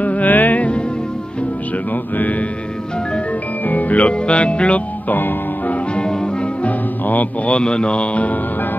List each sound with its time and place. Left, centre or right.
0.0 s music: left
3.6 s music: left
4.1 s speech: left
5.1 s music: left
6.6 s music: left
7.5 s speech: left